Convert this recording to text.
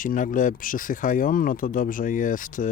Nagle przysychają, no to dobrze jest.